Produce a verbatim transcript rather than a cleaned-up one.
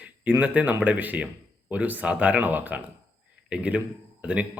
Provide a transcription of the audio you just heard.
ഇന്നത്തെ നമ്മുടെ വിഷയം ഒരു സാധാരണ വാക്കാണ്, എങ്കിലും അതിന്.